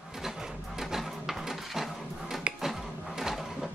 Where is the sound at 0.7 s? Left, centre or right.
Centre.